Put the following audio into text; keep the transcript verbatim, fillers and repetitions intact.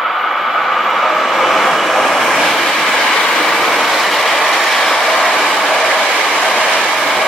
(no speech)